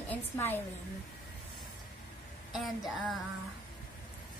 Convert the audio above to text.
And smiling. And.